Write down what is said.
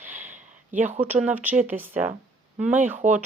Я хочу навчитися. Ми хочемо.